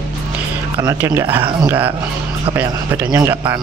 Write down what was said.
Karena dia nggak apa ya, badannya nggak panas.